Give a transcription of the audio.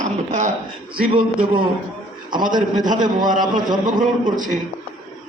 আমরা জীবন দেব, আমাদের মেধা দেবো, আর আমরা জন্মগ্রহণ করছি।